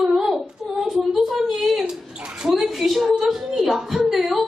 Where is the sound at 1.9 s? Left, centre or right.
Centre.